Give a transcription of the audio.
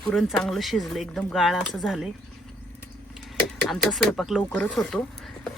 पुरण चांगलं शिजलं, एकदम गाळ असं झालंय. आमचा स्वयंपाक लवकरच होतो.